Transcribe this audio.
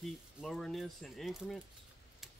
Keep lowering this in increments.